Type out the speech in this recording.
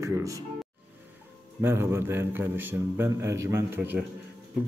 Yapıyoruz. Merhaba değerli kardeşlerim, ben Ercüment Hoca.